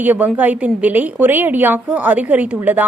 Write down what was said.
வெங்காயத்தின் விலை ஒரேயடியாக அதிகரித்துள்ளதாக.